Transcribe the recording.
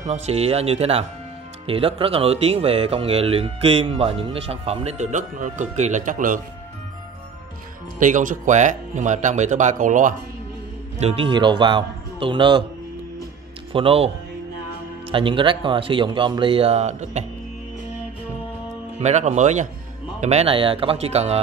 Nó sẽ như thế nào. Thì Đức rất là nổi tiếng về công nghệ luyện kim và những cái sản phẩm đến từ Đức nó cực kỳ là chất lượng. Tuy công sức khỏe nhưng mà trang bị tới 3 cầu loa, đường tín hiệu đầu vào, tuner, phono, là những cái rack mà sử dụng cho âm ly Đức này. Máy rất là mới nha. Cái máy này các bác chỉ cần.